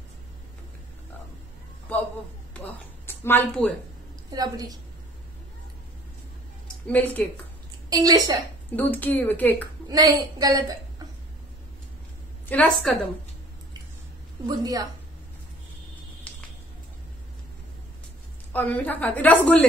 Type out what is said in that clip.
मालपुए। रबड़ी। Milk cake. English है। दूध की केक। नहीं, गलत है। रस कदम। बुंदिया। और मैं मीठा खाती, रसगुल्ले।